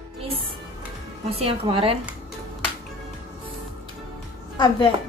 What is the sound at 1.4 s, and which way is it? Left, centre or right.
Speech, right.